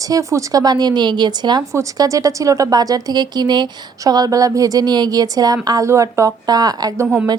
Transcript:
ফুচকা বানিয়ে নিয়ে গিয়েছিলাম। ফুচকা যেটা ছিল ওটা বাজার থেকে কিনে সকালবেলা ভেজে নিয়ে গিয়েছিলাম। আলু আর টকটা একদম হোমমেড।